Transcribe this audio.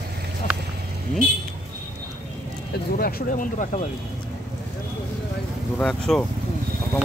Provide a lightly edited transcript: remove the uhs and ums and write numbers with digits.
হুম, জোড়া 100 টাকা মতো রাখা যাবে। জোড়া 100।